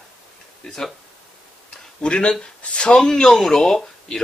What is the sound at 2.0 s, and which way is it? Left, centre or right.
Speech, centre.